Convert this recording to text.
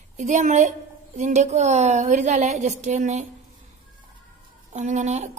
ഇത് നമ്മൾ ഇതിന്റെ ഒരു തല ജസ്റ്റ് ഒന്നിങ്ങനെ.